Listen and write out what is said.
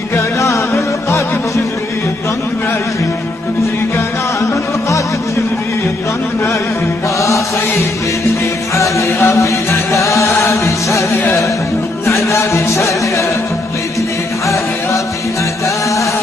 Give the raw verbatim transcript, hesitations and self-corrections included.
أنا نلقاك تجري الظن ما يخيب، نجيك أنا نلقاك تجري الظن ما يخيب. واخيب بغيت لك حالي ربي نعدامي شادية، نعدامي شادية، بغيت لك حالي ربي نعدامي.